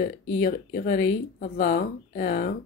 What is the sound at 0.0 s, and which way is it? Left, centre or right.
Speech, left.